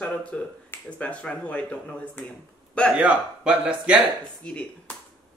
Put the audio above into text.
Shout out to his best friend, who I don't know his name. But yeah, but let's get it. Let's get it.